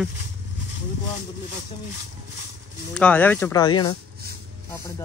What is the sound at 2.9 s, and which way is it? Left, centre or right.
Speech, centre.